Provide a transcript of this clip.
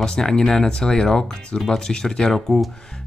Vlastně ani ne necelý rok, zhruba 3/4 roku.